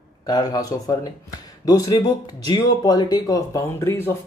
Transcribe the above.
Karl हासोफर ने। दूसरी book geopolitics of boundaries of